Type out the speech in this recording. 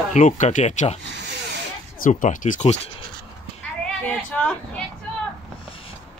Luca, geht schon. Super, das kostet. Geht schon.